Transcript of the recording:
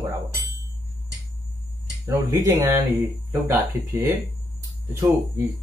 ခေါ်တာပေါ့။ကျွန်တော်လေ့ကျင့်ခန်းတွေလုပ်တာဖြစ်ဖြစ်တချို့ဒီ